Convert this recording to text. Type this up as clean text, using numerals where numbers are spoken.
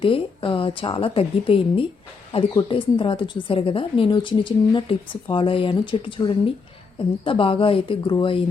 చాలా తగ్గిపోయింది. అది కొట్టేసిన తర్వాత చూసారు కదా, నేను చిన్న చిన్న టిప్స్ ఫాలో అయ్యాను. చెట్టు చూడండి ఎంత బాగా అయితే గ్రో అయ్యింది.